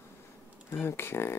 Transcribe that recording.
Okay.